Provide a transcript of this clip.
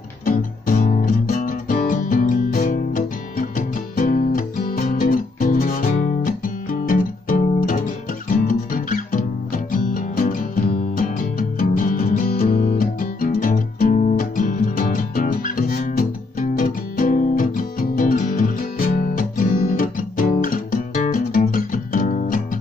(no speech)